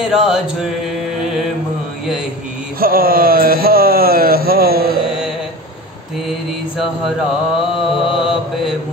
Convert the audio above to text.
मेरा जुर्म यही है, हाय हाय हाय, तेरी ज़हरा पे।